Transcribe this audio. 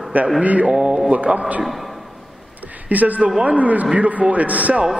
that we all look up to. He says, the one who is beautiful itself